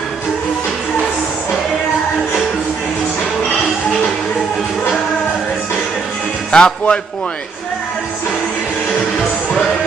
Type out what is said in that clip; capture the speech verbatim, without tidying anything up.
Halfway point.